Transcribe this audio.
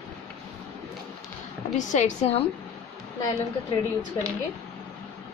अब इस साइड से हम नायलॉन का थ्रेड यूज करेंगे।